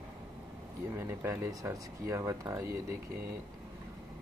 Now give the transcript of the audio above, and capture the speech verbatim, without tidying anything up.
ये मैंने पहले सर्च किया हुआ था, ये देखें।